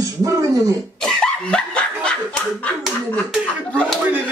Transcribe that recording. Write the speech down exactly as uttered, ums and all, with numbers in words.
Ruining it. You're ruining it. Ruining.